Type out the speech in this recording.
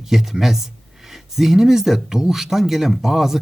Yetmez. Zihnimizde doğuştan gelen bazı